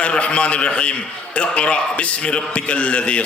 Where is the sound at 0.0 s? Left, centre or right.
Left.